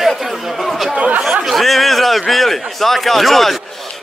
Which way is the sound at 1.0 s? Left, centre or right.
Right.